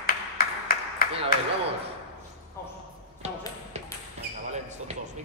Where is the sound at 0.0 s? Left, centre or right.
Left.